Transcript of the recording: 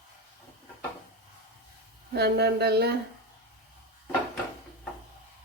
കണ്ടല്ലേ?